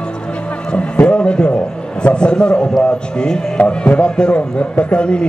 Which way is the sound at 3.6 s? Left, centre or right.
Left.